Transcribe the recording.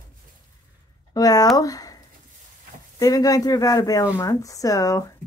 Well, they've been going through about a bale a month, so